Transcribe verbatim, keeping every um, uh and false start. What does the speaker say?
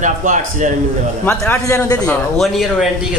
आपको आठ हजार में मिलने वाला है। मात्र आठ हजार में दे दीजिएगा। हाँ, one year warranty के।